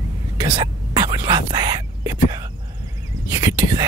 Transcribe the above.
Because I would love that if you could do that.